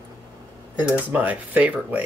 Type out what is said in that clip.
It is my favorite way.